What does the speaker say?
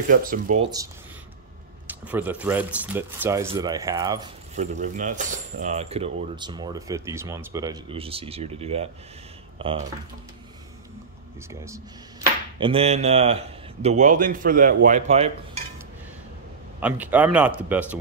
Picked up some bolts for the threads that size that I have for the rivnuts. I could have ordered some more to fit these ones, but it was just easier to do that. These guys. And then the welding for that Y pipe, I'm not the best